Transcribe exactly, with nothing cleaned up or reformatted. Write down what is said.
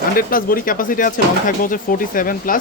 Hundred plus body capacity আছে, long থাকবে হচ্ছে forty seven plus.